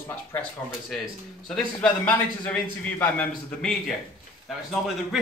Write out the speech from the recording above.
Match press conferences. So this is where the managers are interviewed by members of the media. Now it's normally the